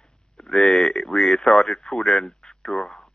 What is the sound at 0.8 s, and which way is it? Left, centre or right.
Speech, left.